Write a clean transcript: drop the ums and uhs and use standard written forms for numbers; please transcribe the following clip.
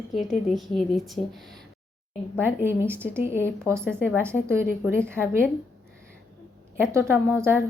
কেটে দেখিয়ে দিচ্ছি। একবার এই মিষ্টিটি এই প্রসেসে বাসায় তৈরি করে খাবেন, এতটা মজার।